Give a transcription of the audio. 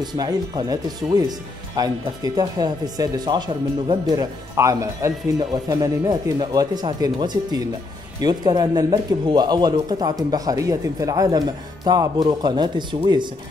إسماعيل قناة السويس عند افتتاحها في 16 من نوفمبر عام 1869. يذكر أن المركب هو أول قطعة بحرية في العالم تعبر قناة السويس.